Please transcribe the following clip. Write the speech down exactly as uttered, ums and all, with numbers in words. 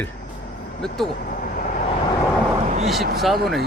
몇 도고? 이십사 도네.